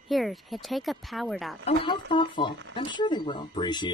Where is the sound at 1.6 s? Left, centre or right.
Left.